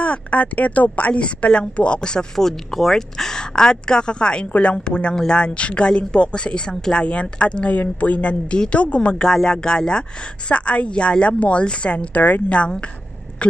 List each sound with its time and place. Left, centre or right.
0.0 s a woman's voice: left
2.3 s a woman's voice: centre; by 12.2 s left
12.2 s speech: left
13.4 s speech: left